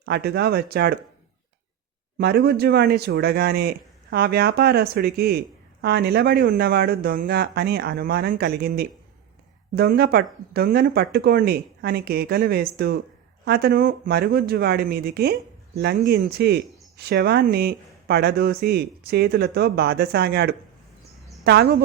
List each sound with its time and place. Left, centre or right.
0.0 s speech: right
2.1 s speech: right